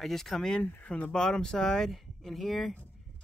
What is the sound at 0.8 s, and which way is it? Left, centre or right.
Speech, left.